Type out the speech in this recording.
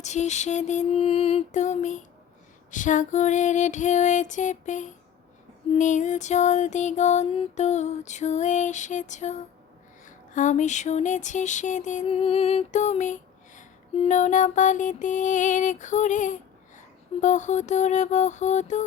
সেদিন তুমি সাগরের ঢেউয়ে চেপে নীল জল দিগন্ত ছুঁয়ে এসেছ। আমি শুনেছি সেদিন তুমি নোনা বালি তীর ঘুরে বহুদূর বহুদূর।